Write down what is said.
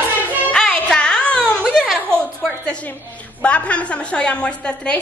All right, you all, we just had a whole twerk session, but I promise I'm going to show you all more stuff today.